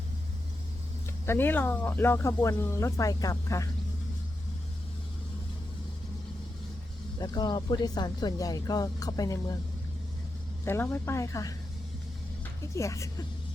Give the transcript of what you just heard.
ตอนนี้รอขบวนรถไฟกลับค่ะ แล้วก็ผู้โดยสารส่วนใหญ่ก็เข้าไปในเมือง แต่เราไม่ไปค่ะ ขี้เกียจ